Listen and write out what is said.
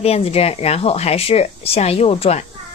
辫子针，然后还是向右转。